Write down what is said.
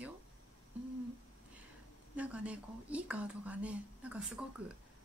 よ。うん、なんかね、こういいカードがね、なんかすごく。